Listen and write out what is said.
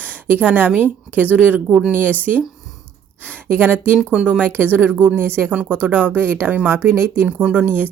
এখানে আমি খেজুরের গুড় নিয়েছি। এখানে 3 খণ্ড মাই খেজুরের গুড় নিয়েছি। এখন কতটা হবে এটা আমি মাপি নেই, 3 খণ্ড নিয়ে।